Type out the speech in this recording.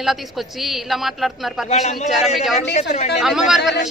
ఇలా తీసుకొచ్చి ఇలా మాట్లాడుతున్నారు. పర్మిషన్ ఇచ్చారా మీకు? ఎవరు అమ్మవారి పర్మిషన్?